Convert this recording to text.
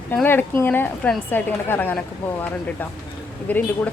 ഞങ്ങൾ ഇടയ്ക്ക് ഇങ്ങനെ ഫ്രണ്ട്സായിട്ട് ഇങ്ങനെ കറങ്ങാനൊക്കെ പോകാറുണ്ട് കേട്ടോ. ഇവരെന്റെ കൂടെ.